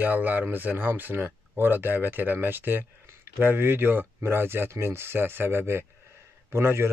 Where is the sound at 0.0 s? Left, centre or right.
Right.